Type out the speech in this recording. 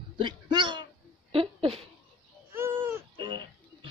Three.